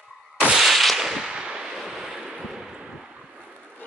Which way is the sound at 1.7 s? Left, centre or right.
Centre.